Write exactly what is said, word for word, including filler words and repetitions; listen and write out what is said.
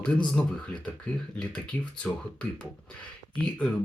Один з нових літаків, літаків цього типу. І е,